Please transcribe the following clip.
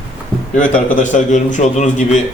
Evet arkadaşlar, görmüş olduğunuz gibi.